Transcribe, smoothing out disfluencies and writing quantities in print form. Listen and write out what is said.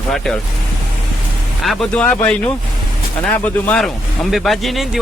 ફાટેલ. આ બધું આ ભાઈનું અને આ બધું મારું. અંબે બાજી નહીં.